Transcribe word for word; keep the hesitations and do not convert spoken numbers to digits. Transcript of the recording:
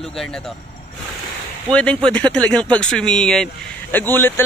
Lugar na to. Pwedeng pwede na talagang pag-swimmingan. Nagulat talaga.